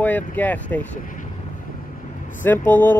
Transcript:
Of the gas station. Simple little